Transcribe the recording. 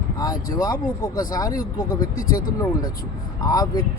ఆ జవాబు ఒక్కొక్కసారి ఇంకొక వ్యక్తి చేతుల్లో ఉండొచ్చు. ఆ వ్యక్తి.